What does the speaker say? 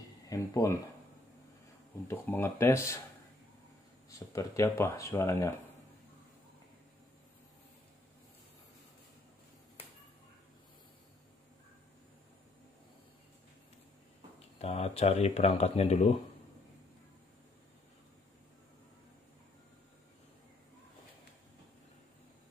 Handphone untuk mengetes seperti apa suaranya. Kita cari perangkatnya dulu.